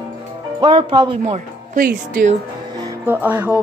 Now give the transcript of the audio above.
Or probably more. Please do. But I hope.